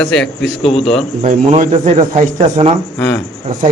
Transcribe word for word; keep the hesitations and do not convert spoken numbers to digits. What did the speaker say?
আছে এক পিস কবুতর। ভাই মনে হইতেছে এটা সাইজটা আছে না, হ্যাঁ। এটা।